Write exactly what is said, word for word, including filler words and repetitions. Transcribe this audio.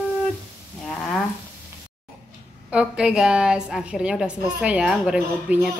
Ya. Oke guys, akhirnya udah selesai ya goreng ubinya.